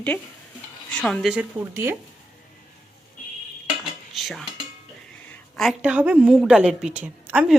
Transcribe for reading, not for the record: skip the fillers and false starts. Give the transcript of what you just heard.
সন্দেশের পুর দিয়ে। আচ্ছা, একটা হবে মুগ ডালের পিঠে। আমি।